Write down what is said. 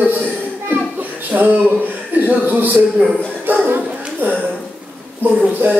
Assim, chama, e Jesus sempre. Então, irmão José.